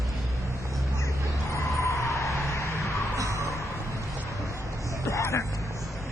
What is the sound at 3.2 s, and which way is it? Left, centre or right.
Music, right.